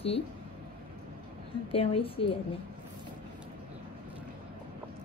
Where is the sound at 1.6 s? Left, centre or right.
Centre.